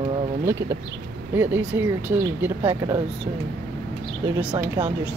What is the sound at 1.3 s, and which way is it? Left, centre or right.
Speech, centre.